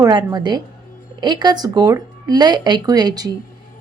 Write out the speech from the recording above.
बोळांमध्ये एकच गोड लय ऐकू यायची.